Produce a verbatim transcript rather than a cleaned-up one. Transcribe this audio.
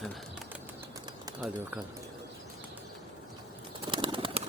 Hadi bakalım.